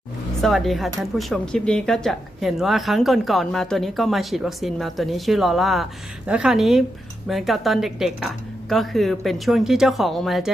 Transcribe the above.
สวัสดีค่ะท่านผู้ชมคลิปนี้ก็จะเห็นว่าครั้งก่อนๆมาตัวนี้ก็มาฉีดวัคซีนมาตัวนี้ชื่อลอร่าแล้วคราวนี้เหมือนกับตอนเด็กๆอ่ะก็คือเป็นช่วงที่เจ้าของออกมาแจ้ง